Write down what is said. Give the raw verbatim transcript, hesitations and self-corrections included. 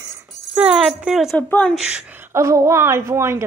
That there's a bunch of alive lined.